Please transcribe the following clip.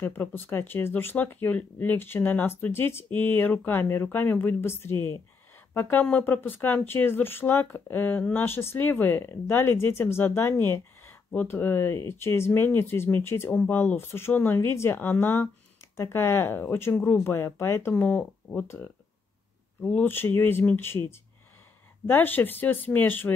Пропускать через дуршлаг, ее легче, наверное, остудить и руками. Руками будет быстрее. Пока мы пропускаем через дуршлаг наши сливы, дали детям задание вот через мельницу измельчить омбалу. В сушеном виде она такая очень грубая, поэтому вот лучше ее измельчить. Дальше все смешиваю.